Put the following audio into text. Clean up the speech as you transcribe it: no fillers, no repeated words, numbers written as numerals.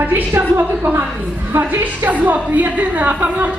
20 zł, kochani, 20 zł, jedyne, a pamiątki.